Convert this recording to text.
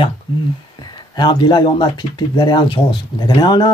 ཡང་བི་ལ་ཡོང་མ་ཕིད་ཕིད་زیرے ینگ کھیونگس۔ دیکھہ نہ ینگ نہ۔